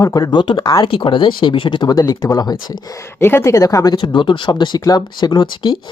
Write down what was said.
করে নতুন আর কি করা যায় সেই বিষয়টি তোমাদের লিখতে বলা হয়েছে। এখান থেকে দেখো আমরা কিছু নতুন শব্দ শিখলাম, সেগুলো হচ্ছে কি?